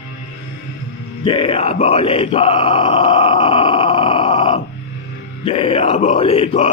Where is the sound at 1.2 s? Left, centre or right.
Centre.